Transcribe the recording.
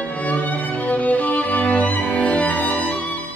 (no speech)